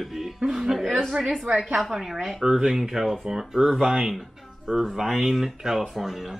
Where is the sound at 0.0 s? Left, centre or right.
Centre.